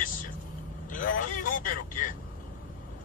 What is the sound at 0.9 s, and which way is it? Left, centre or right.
Speech, left.